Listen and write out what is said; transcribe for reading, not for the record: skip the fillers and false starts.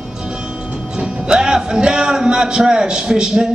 Laughing down at my trash fishnet.